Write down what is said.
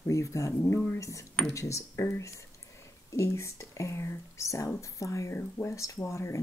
Where you've got north, which is earth, east, air, south, fire, west, water, and